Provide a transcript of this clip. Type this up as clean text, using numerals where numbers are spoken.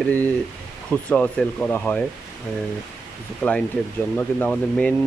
খুচরাও sell করা হয় কিছু ক্লায়েন্টের জন্য, কিন্তু আমাদের মেন।